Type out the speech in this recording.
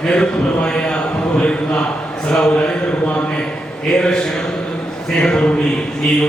നേതൃത്വപരമായ പങ്കുവഹിക്കുന്ന സഖാവ് രാജേന്ദ്രകുമാറിനെ ഏറെ സ്നേഹത്തോടുകൂടി ഈ.